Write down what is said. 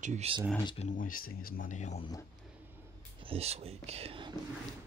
Producer has been wasting his money on this week.